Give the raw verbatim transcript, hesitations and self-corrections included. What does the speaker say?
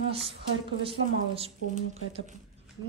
У нас в Харькове сломалась, помню, какая-то.